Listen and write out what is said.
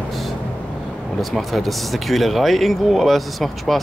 Und das macht halt, das ist eine Quälerei irgendwo, aber es macht Spaß.